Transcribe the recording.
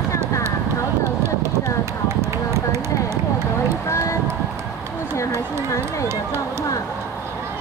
向打，跑者顺利的跑回了本垒，获得1分。目前还是满垒的状况。